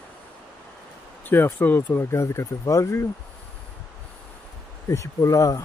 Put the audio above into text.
Και αυτό εδώ το λαγκάδι κατεβάζει. Έχει πολλά.